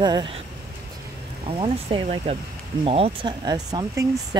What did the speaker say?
I want to say like a something.